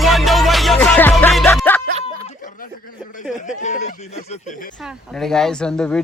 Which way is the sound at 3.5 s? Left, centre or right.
Left.